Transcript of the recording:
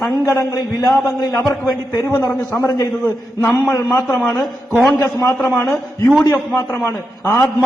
സങ്കടങ്ങളിൽ, വിലാപങ്ങളിൽ അവർക്ക് വേണ്ടി തെരുവ് നിറഞ്ഞ് സമരം ചെയ്തത് നമ്മൾ മാത്രമാണ്, കോൺഗ്രസ് മാത്രമാണ്, UDF മാത്രമാണ്.